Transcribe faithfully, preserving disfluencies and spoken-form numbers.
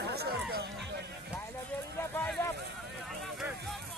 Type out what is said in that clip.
Baylab beringlar, baylab.